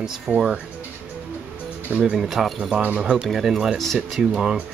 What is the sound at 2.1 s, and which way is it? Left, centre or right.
Speech, centre.